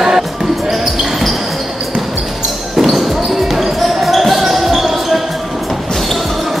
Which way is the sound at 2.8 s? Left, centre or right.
Centre.